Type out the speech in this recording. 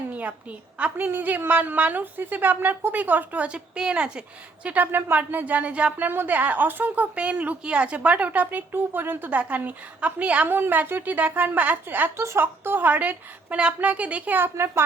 আপনি আপনি নিজে মানুষ হিসেবে আপনার খুবই কষ্ট আছে, পেন আছে, সেটা আপনার পার্টনার জানে যে আপনার মধ্যে অসংখ্য পেন লুকিয়ে আছে, বাট ওটা আপনি টু পর্যন্ত দেখাননি। আপনি এমন ম্যাচুরিটি দেখান বা এত এত শক্ত হার্টেড, মানে আপনাকে দেখে আপনার।